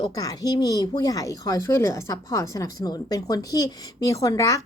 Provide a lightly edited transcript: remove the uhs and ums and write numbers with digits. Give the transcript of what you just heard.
โอกาสที่มีผู้ใหญ่คอยช่วยเหลือ support สนับสนุน เป็นคนที่มีคนรัก